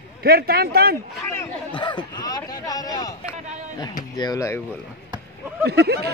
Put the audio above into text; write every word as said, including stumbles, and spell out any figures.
फेर तान तान। जेउला बोल।